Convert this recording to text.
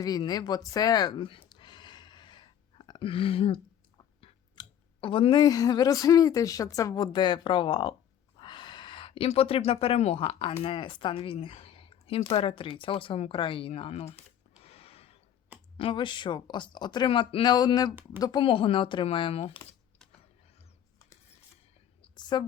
Війни, бо це. Ви розумієте, що це буде провал. Їм потрібна перемога, а не стан війни. Імператриця, ось вам Україна. Ну. Ну ви що, отримати не допомогу не отримаємо. Це